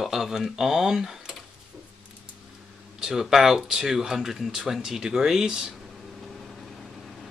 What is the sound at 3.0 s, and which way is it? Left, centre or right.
Speech, centre.